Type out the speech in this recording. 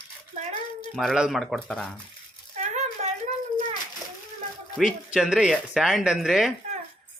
ಮರಳಲ್ಲಿ ಮಾಡ್ಕೊಡ್ತಾರ? ಆಹಾ, ಮರಳಲ್ಲ. ಹೆಂಗ್ ಮಾಡ್ಕೊಡ್ತಾರೆ? ವಿಚ್ ಅಂದರೆ ಸ್ಯಾಂಡ್ ಅಂದರೆ. ಹಾ.